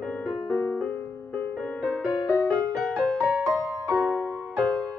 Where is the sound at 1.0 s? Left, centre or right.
Left.